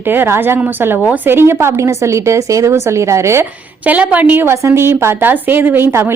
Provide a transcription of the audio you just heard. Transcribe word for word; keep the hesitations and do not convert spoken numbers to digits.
ராஜாங்கமும் சொல்லவோ சரிங்கப்பா அப்படின்னு சொல்லிட்டு சேதுவும் சொல்லிடுறாரு. செல்லப்பாண்டியும் வசந்தியும் பார்த்தா சேதுவையும் தமிழ்.